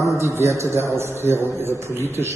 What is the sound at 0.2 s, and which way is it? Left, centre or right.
A man's voice, right.